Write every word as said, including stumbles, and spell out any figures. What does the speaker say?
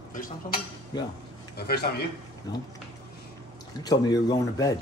FaceTime somebody? Yeah. I FaceTime you? No. You told me you were going to bed.